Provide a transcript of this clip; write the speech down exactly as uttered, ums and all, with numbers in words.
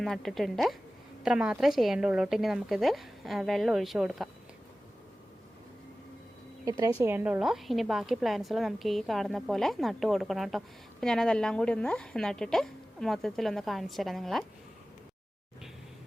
നട്ടിട്ടുണ്ട്. ഇത്ര മാത്രമേ ചെയ്യേണ്ടുള്ളൂ കേട്ടോ. ഇനി നമുക്കിത് വെള്ളം ഒഴിച്ചു കൊടുക്കാം. ഇത്രേ ചെയ്യേണ്ടുള്ളൂ. ഇനി ബാക്കി പ്ലാന്റ്സുകൾ നമുക്ക് ഈ കാണുന്ന പോലെ നട്ടു കൊടുക്കണം കേട്ടോ. അപ്പോൾ ഞാനതെല്ലാം കൂടി ഒന്ന് നട്ടിട്ട് മൊത്തത്തിലൊന്ന് കാണിച്ചു തരാം നിങ്ങളെ.